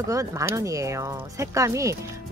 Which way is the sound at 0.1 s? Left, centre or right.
Centre.